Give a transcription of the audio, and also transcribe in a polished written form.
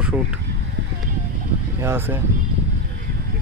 Shoot यहाँ से।